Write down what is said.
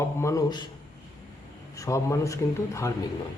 সব মানুষ কিন্তু ধার্মিক নয়।